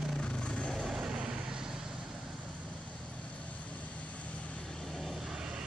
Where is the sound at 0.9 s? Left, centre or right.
Right.